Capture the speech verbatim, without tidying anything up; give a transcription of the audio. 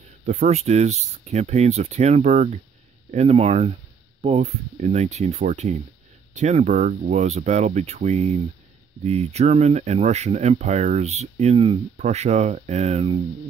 The first is campaigns of Tannenberg and the Marne, both in nineteen fourteen. Tannenberg was a battle between the German and Russian empires in Prussia and